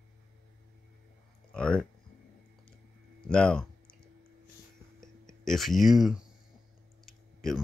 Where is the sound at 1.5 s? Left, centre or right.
Centre.